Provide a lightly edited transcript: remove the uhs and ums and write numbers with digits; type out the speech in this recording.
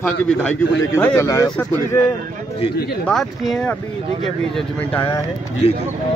की विधायकी को लेकर चला है उसको लेकर जी बात की है। अभी देखिए, अभी जजमेंट आया है। जी।